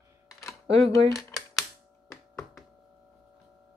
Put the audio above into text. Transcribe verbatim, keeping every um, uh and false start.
얼굴.